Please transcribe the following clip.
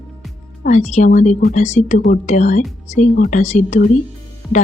আজকে আমাদের গোটা সিদ্ধ করতে হয়, সেই গোটা সিদ্ধরই।